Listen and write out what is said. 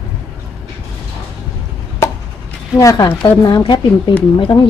เนี่ยค่ะเติมน้ำแค่ปิ่มๆไม่ต้อง